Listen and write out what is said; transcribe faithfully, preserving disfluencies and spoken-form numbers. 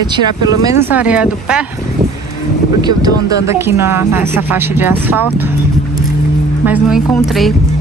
Tirar pelo menos a areia do pé, porque eu tô andando aqui na, nessa faixa de asfalto, mas não encontrei.